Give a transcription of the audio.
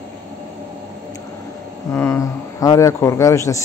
Ҳар як коргараш.